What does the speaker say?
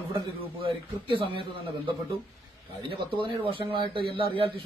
Confident ഗ്രൂപ്പുകാർ കൃത്യസമയത്ത് തന്നെ ബന്ധപ്പെട്ടു. കഴിഞ്ഞ 10-17 വർഷങ്ങളായിട്ട് എല്ലാ റിയാലിറ്റി